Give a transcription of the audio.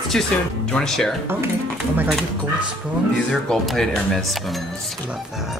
It's too soon. Do you want to share? Okay. Oh my god, you have gold spoons? These are gold-plated Hermès spoons. Love that.